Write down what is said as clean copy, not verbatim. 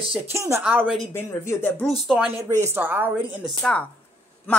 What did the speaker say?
Shekinah already been revealed. That blue star and that red star already in the sky. My